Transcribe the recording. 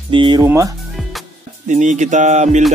Di rumah. Ini kita ambil.